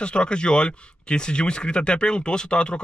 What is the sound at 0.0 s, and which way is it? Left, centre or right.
Speech, left.